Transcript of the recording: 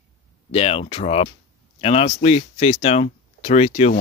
Down, drop. And lastly, face down, 3, 2, 1.